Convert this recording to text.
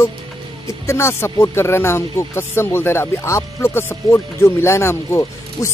इतना सपोर्ट कर रहे हैं ना हमको, कसम बोलते हैं। अभी आप लोग का सपोर्ट जो मिला है ना हमको, उस।